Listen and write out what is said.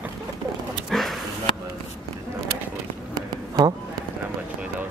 It's not my choice. Huh? It's not my choice. I was